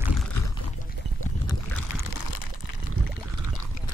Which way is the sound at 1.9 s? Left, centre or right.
Left.